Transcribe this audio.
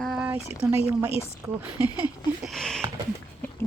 Guys, ito na yung mais ko.